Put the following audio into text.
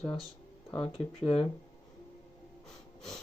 Takipçilerim.